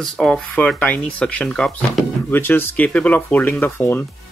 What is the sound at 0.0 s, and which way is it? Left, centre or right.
Speech, centre.